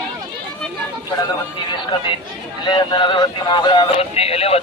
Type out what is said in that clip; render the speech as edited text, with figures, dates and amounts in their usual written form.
अगरबत्ती 20 का 3, चंदन अगरबत्ती, मोगरा अगरबत्ती.